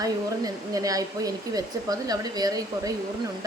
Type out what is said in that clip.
ആ യൂറിൻ ഇങ്ങനെ ആയിപ്പോയി, എനിക്ക് വെച്ചപ്പോൾ അതിൽ അവിടെ വേറെ കുറേ യൂറിൻ.